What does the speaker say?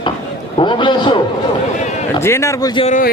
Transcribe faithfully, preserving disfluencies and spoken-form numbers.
Obulesu. GNR bulls ఎవరు?